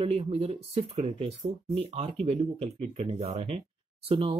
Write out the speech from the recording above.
हम इधर शिफ्ट कर देते हैं इसको, नहीं आर की वैल्यू को कैलकुलेट करने जा रहे हैं। So now.